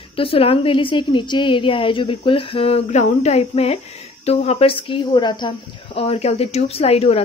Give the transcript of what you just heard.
तो सोलांग वैली से एक नीचे एरिया है जो बिल्कुल ग्राउंड टाइप में है, तो वहाँ पर स्की हो रहा था और क्या बोलते हैं ट्यूब स्लाइड हो रहा।